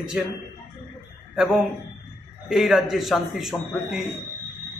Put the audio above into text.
এবং এই রাজ্যের শান্তি সম্প্রীতি।